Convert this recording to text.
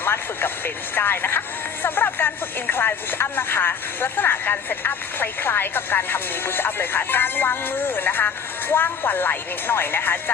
มารถฝึกกับ bench ได้นะคะสำหรับการฝึก incline push up นะคะ ลักษณะการ set up คล้ายๆ กับการทำ knee push up เลยค่ะ การวางมือนะคะกว้างกว่าไหล่นิดหน่อยนะคะ